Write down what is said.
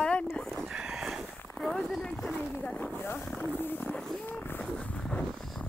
බලන්න. ෆ්‍රෝසන් වෙච්ච මේක එකක් තියෙනවා.